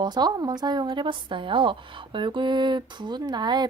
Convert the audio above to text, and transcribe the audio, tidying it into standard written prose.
한번 사용을 해봤어요. 얼굴 부은 날.